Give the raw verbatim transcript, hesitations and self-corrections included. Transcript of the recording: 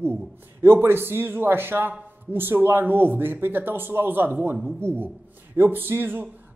Google. Eu preciso achar um celular novo, de repente até um celular usado, vou no Google. Eu preciso